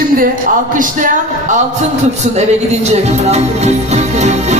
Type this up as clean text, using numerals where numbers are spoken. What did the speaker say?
Şimdi alkışlayan altın tutsun eve gidinceye kadar altın tutsun.